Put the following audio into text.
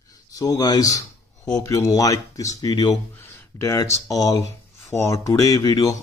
So guys, hope you like this video. That's all for today video.